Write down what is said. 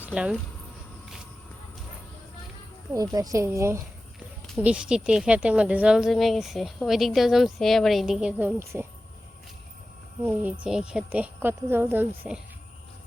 আসলাম। এই পাশে যে বৃষ্টিতে ক্ষেতের মধ্যে জল জমে গেছে, ওই দিক দিয়েও জমছে, আবার এইদিকে জমছে। এই যে এই ক্ষেতে কত জল জমছে।